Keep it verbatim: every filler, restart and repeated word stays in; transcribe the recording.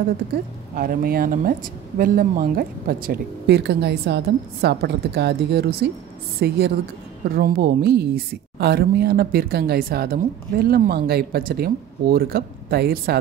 சாதத்துக்கு அருமையான மேட்ச் வெல்லம் மாங்காய் பச்சடி. பீர்க்கங்காய் சாதம் சாப்பிட்றதுக்கு அதிக ருசி, செய்யறதுக்கு ரொம்பவுமே ஈஸி. அருமையான பீர்க்கங்காய் சாதமும் வெல்லம் மாங்காய் பச்சடியும் ஒரு கப் தயிர் சாதம்.